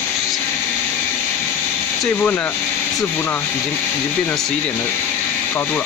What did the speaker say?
这一部分的字符呢，已经变成11点的高度了。